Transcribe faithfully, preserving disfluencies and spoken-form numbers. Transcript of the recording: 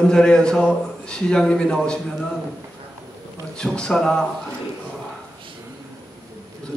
자리에서 시장님이 나오시면은 축사나 무슨.